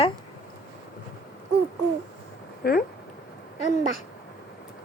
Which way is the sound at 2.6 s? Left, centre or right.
Left.